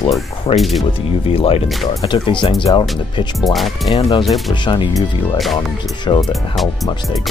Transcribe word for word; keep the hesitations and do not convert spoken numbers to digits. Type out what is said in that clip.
Glow crazy with the U V light in the dark. I took these things out in the pitch black, and I was able to shine a U V light on them to show that how much they glow.